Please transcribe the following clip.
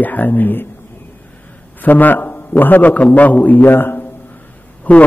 حانية. فما وهبك الله إياه هو.